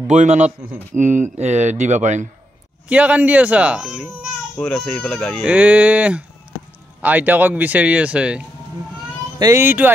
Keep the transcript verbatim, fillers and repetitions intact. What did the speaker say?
মানত দিব পাৰিম। কিয় কান্দি আছা? ক'ত আছে এইফালে গাড়ী? এই আইতাকক বিচাৰি আছে এইটো।